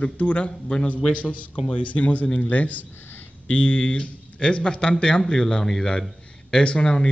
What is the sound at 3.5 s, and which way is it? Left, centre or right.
Speech, left.